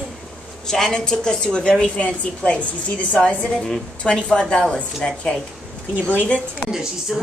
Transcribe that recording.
Shannon took us to a very fancy place. You see the size of it? $25 for that cake. Can you believe it? She's still.